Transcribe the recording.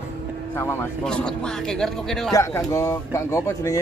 Sama, Mas. Iki suket wae ngerti kok kene Gak nggo apa jenenge?